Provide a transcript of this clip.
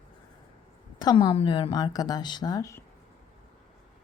tamamlıyorum arkadaşlar.